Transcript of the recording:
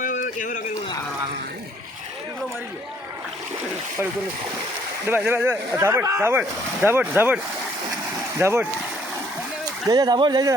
દબાય દબાય દબાય, ઝાપટ ઝાપટ ઝાપટ ઝાપટ ઝાપટ, જય જય ઝાપટ, જય જય.